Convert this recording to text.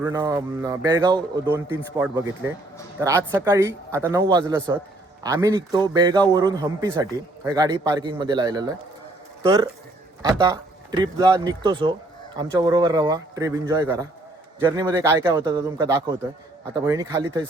पूर्ण बेळगाव 2-3 स्पॉट बघितले. तर आज सकाळी आता 9 वाजलं सत, आम्ही निघतो बेळगाववरून हम्पीसाठी. हे गाडी पार्किंगमध्ये लावलेलं आहे. तर आता ट्रिपला निघतो. सो आमच्याबरोबर रवा, ट्रिप एन्जॉय करा. जर्नीमध्ये काय काय होतं तर तुमका दाखवतोय. आता बहिणी खाली थंय.